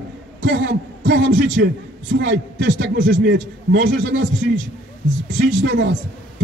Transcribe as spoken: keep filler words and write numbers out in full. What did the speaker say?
Kocham, kocham życie. Słuchaj, też tak możesz mieć. Możesz do nas przyjść. Przyjdź do nas.